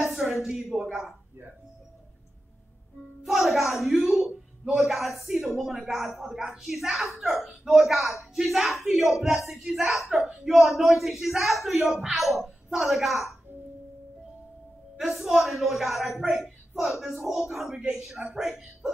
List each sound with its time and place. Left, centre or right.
0.1 s a sound: centre
0.7 s a man's voice: centre
3.3 s speech: centre
15.0 s a woman's voice: centre
18.2 s speech: centre